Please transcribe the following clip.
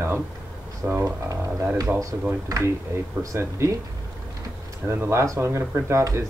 So that is also going to be a %d. And then the last one I'm going to print out is